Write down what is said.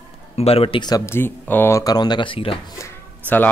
बरबट्टी की सब्जी और करौंदा का सीरा, सलाद।